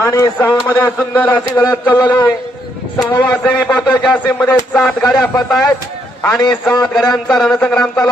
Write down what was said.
आणि 6 मध्ये सुंदर अशी लढत चालवली. सहावा सेमी पाहतोय, ज्या सेमीमध्ये 7 गाड्या पळतायत आणि 7 गाड्यांचा रणसंग्राम चालू.